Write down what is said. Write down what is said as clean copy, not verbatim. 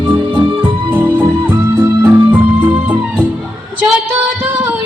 যত দূর।